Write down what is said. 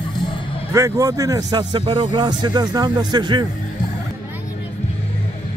2 godine, sad se bar oglasi da znam da si živ.